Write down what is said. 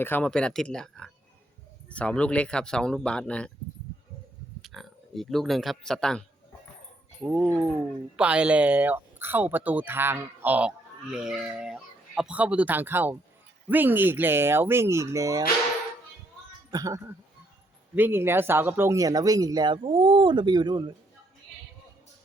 เข้ามาเป็นอาทิตย์แล้วอ่ะ สองลูกเล็กครับสองลูกบาสนะ อีกลูกหนึ่งครับสตังค์ อู้ไปแล้วเข้าประตูทางออกแล้วเอาเข้าประตูทางเข้า วิ่งอีกแล้ว วิ่งอีกแล้ว วิ่งอีกแล้วสาวกระโปรงเหี่ยนนะวิ่งอีกแล้วอู้นไปอยู่นู่น